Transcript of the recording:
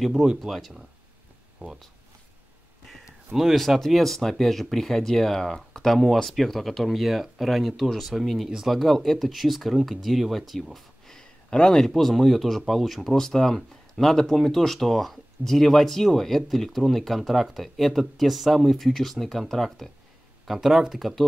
Серебро и платина. Вот. Ну и, соответственно, опять же, приходя к тому аспекту, о котором я ранее тоже свое мнение излагал, это чистка рынка деривативов. Рано или поздно мы ее тоже получим. Просто надо помнить то, что деривативы – это электронные контракты, это те самые фьючерсные контракты. Контракты, которые